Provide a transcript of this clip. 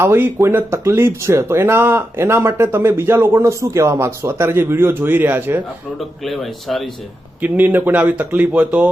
આવી કોઈને તકલીફ છે તો એના માટે તમે બીજા લોકોને શું કહેવા માંગશો, અત્યારે જે વિડીયો જોઈ રહ્યા છે? આ પ્રોડક્ટ લેવાય, સારી છે. કિડનીને કોઈને આવી તકલીફ હોય તો?